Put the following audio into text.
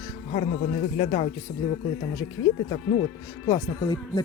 Гарно вони виглядають, особливо коли там уже квіти. Так, ну от класно, коли на